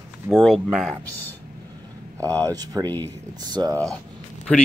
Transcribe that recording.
World maps. It's pretty.